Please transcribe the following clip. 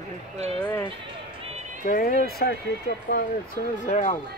Diferente. Tem esse aqui que tá parecendo Zelda.